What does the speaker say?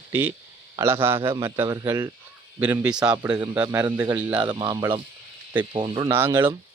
அழகாக மற்றவர்கள் விரும்பி சாப்பிடுகின்ற மருந்துகள் இல்லாத மாம்பழத்தை போன்று நாங்களும்.